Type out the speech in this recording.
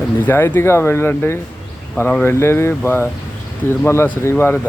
నిజాయితీగా వెళ్ళండి. మనం వెళ్ళేది తిరుమల శ్రీవారి.